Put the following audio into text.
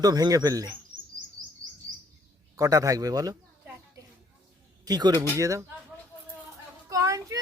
দুটো ভেঙে ফেললে কটা থাকবে বলো? কি করে বুঝিয়ে দাও।